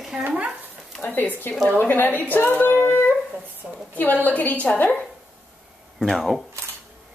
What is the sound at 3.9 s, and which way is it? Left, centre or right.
Speech, left.